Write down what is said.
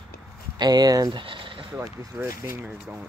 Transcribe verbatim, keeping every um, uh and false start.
And I feel like this red Beamer is going.